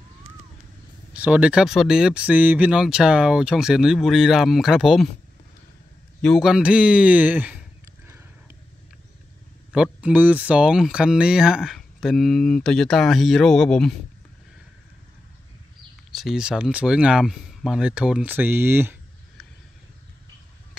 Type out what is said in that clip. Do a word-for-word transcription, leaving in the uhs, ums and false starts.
สวัสดีครับ สวัสดี เอฟ ซี พี่น้องชาวช่องเสียงนุ้ยบุรีรัมย์ครับผม อยู่กันที่ รถมือสองคันนี้ฮะ เป็น Toyota Hero ครับผม สีสันสวยงามมาในโทนสี